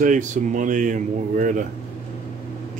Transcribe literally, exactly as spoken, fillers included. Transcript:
Save some money and where to.